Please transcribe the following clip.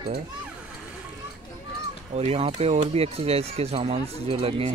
है। और यहाँ पे और भी एक्सरसाइज के सामान जो लगे हैं।